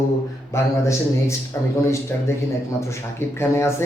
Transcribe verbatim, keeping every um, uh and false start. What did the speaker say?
বাংলাদেশের নেক্সট আমি কোনো স্টার দেখি না, একমাত্র শাকিব খানে আছে।